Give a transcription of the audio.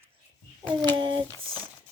Evet.